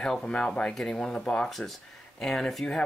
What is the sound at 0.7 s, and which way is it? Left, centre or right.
Speech, centre.